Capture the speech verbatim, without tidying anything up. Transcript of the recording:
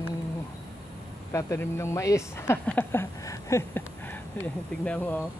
Tatanim ng mais. Tignan mo, oh.